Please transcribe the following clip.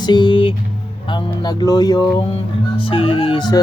Ang nagluyong si Sir.